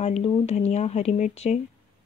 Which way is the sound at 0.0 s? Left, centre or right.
Centre.